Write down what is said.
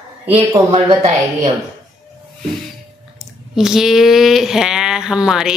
ये कोमल बताएगी अब। ये है हमारे।